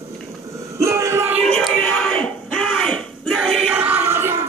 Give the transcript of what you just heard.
Look at what you doing! Hey! Look at.